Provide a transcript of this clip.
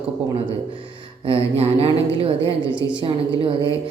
പോണത്. ഞാനാണെങ്കിലും അതെ, അഞ്ജലി ചേച്ചി ആണെങ്കിലും അതെ.